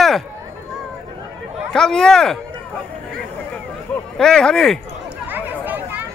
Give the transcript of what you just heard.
Come here. Hey, honey.